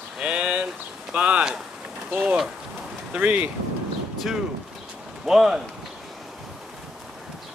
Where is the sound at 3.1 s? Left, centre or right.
Right.